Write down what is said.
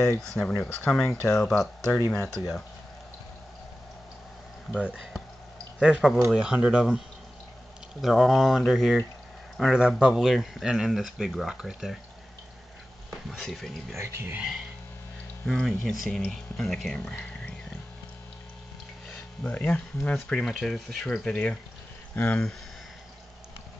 Eggs. Never knew it was coming till about 30 minutes ago. But there's probably 100 of them. They're all under here, under that bubbler, and in this big rock right there. Let's see if any back here. Oh, you can't see any in the camera or anything. But yeah, that's pretty much it. It's a short video.